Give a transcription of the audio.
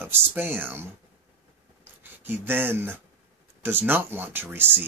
Of spam, he then does not want to receive.